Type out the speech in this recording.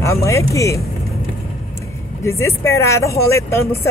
A mãe aqui, desesperada, roletando o